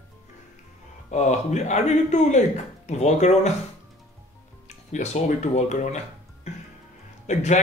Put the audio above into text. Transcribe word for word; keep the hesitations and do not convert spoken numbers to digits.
Uh, we, are we weak to like Volcarona? We are so weak to Volcarona. Like Dragon.